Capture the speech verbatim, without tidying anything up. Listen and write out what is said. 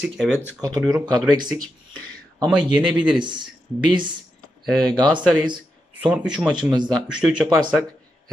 Evet, katılıyorum, kadro eksik. Ama yenebiliriz. Biz e, Galatasaray'ız. Son üç maçımızda üçte üç yaparsak.